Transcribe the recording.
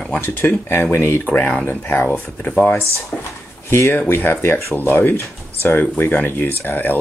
1 to 2, and we need ground and power for the device. Here we have the actual load, so we're going to use our